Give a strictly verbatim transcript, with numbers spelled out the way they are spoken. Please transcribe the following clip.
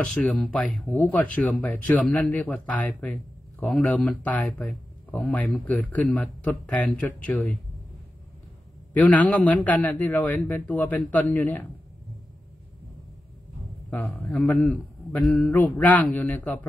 เสื่อมไปหูก็เสื่อมไปเสื่อมนั่นเรียกว่าตายไปของเดิมมันตายไปของใหม่มันเกิดขึ้นมาทดแทนชดเชย ผิวหนังก็เหมือนกันนะที่เราเห็นเป็นตัวเป็นตนอยู่เนี่ย ก็มันมันรูปร่างอยู่เนี่ยก็